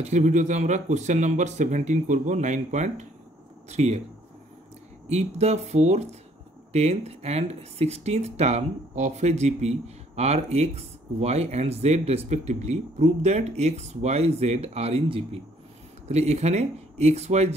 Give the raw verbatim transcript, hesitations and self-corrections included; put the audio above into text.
আজকের ভিডিওতে আমরা question number seventeen করব nine point three এর। If the fourth, tenth and sixteenth term of a G P are x, y and z respectively, prove that x, y, z are in G P. তাহলে এখানে x, Y.